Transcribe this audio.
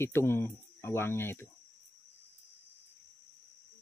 Hitung uangnya itu.